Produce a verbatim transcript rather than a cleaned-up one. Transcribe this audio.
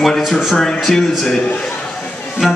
What it's referring to is a not.